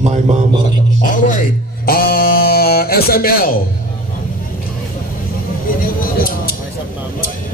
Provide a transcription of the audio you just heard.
My mama. Alright. SML.